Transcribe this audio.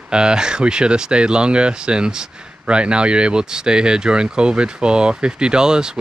We should have stayed longer, since right now you're able to stay here during COVID for $50,